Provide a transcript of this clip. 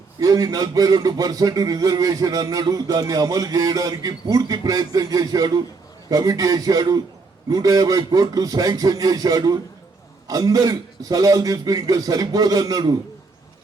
ఏది 42% రిజర్వేషన్ అన్నాడు, దాన్ని అమలు చేయడానికి పూర్తి ప్రయత్నం చేశాడు, కమిటీ వేశాడు, 150 కోట్లు శాంక్షన్ చేశాడు, అందరి సలహాలు తీసుకుని ఇంకా సరిపోదన్నాడు.